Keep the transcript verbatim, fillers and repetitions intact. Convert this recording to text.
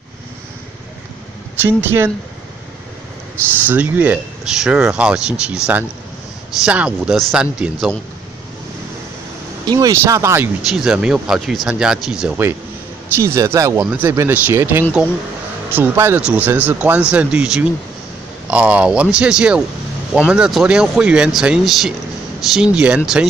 今天十月十二号星期三下午的三点钟，因为下大雨，记者没有跑去参加记者会。记者在我们这边的协天宫主拜的主神是关圣帝君。哦，我们谢谢我们的昨天会员陈新新言陈。